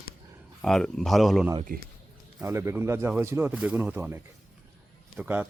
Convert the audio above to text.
আর ভালো হলো না আর কি। নাহলে বেগুন গাছ যা হয়েছিল তো বেগুন হতো অনেক। তো।